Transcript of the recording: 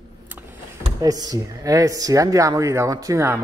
Eh sì, andiamo Ida, continuiamo.